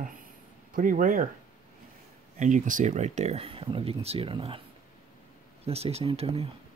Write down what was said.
Pretty rare. And you can see it right there. I don't know if you can see it or not. Does that say San Antonio?